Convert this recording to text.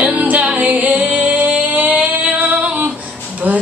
And I am, but.